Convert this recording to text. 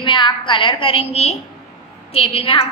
में आप कलर करेंगे। टेबल में हम।